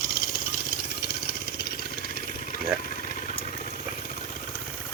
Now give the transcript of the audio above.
เนี่ย